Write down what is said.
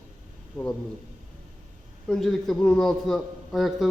Dolabımızın. Öncelikle bunun altına ayakları